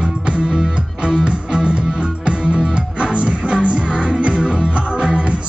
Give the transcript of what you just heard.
I take my time, you already.